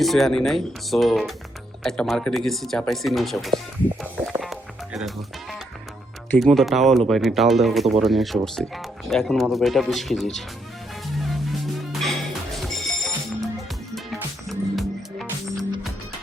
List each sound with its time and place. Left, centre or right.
0.0 s speech: centre
4.0 s music: centre
6.3 s speech: centre
11.0 s music: centre